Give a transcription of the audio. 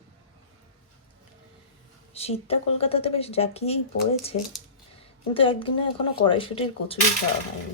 শীতটা কলকাতাতে বেশ জাঁকিয়েই পড়েছে, কিন্তু একদিনও এখনও কড়াইশুটির কচুরি খাওয়া হয়নি।